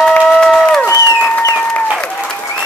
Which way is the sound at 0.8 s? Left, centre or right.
Left.